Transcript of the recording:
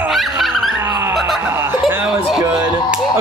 That was good.